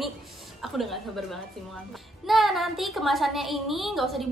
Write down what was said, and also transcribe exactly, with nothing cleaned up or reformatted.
Ini aku udah gak sabar banget sih mau angkat. Nah, nanti kemasannya ini nggak usah.